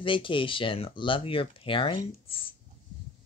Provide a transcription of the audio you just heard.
Vacation. Love your parents?